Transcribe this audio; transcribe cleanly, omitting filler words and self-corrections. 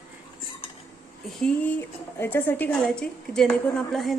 ही याच्यासाठी घालायची की जेणेकरून आपलं हे.